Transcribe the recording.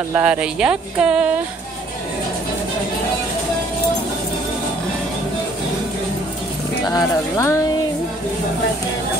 A lot of yucca. A lot of lime.